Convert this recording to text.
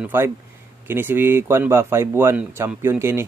5. Kini si kuan ba 5-1 champion kini.